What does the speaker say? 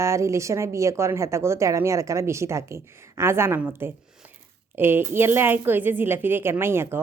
রিলেশনে বিয়ে করেন হেতা কত তেড়ামি আর একখানা বেশি থাকে আ জানা মতে। ইয়ালে আই কই যে জিলাপি রে কেন মাইয়া।